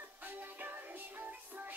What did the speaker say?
올라가 네 머릿속에.